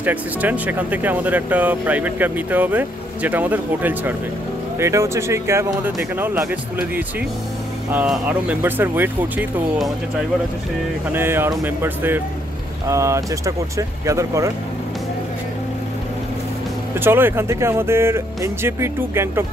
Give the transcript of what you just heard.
Taxi stand, সেখান থেকে আমাদের একটা প্রাইভেট ক্যাব নিতে হবে যেটা আমাদের হোটেল ছাড়বে। তো এটা হচ্ছে সেই ক্যাব, আমাদের দেখে নাও, লাগেজ তুলে দিয়েছি। আরও মেম্বার্সের ওয়েট করছি। তো আমার যে ড্রাইভার আছে সে এখানে আরও মেম্বার্সদের চেষ্টা করছে গ্যাদার করার। তো চলো এখান থেকে আমাদের এনজেপি টু গ্যাংটক।